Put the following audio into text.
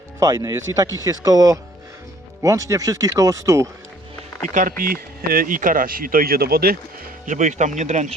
Fajny jest i takich jest koło, łącznie wszystkich koło 100. I karpi, i karasi. To idzie do wody, żeby ich tam nie dręczyć.